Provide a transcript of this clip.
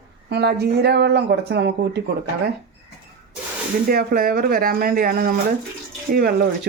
നമ്മൾ ആ ജീരകവെള്ളം കുറച്ച് നമുക്ക് ഊറ്റി കൊടുക്കാവേ. ഇതിന്റെ ആ ഫ്ലേവർ വരാൻ വേണ്ടിയാണ് നമ്മൾ ഈ വെള്ളം ഒഴിച്ച്.